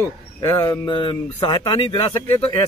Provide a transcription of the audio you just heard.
सहायता नहीं दिला सकते तो।